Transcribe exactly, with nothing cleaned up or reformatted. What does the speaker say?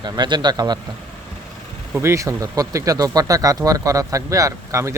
Magenta কালারটা খুবই সুন্দর। প্রত্যেকটা দোপাট্টা কাটওয়ার্ক করা থাকবে আর কামিজের।